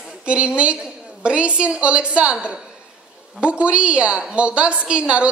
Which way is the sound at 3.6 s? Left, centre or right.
Right.